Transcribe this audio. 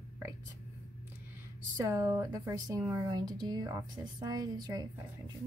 Right. So the first thing we're going to do off to the side is write 500.